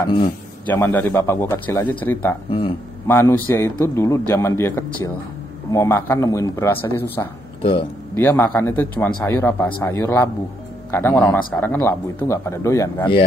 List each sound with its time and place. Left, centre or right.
0.0 s a man's voice: left
0.7 s a man's voice: centre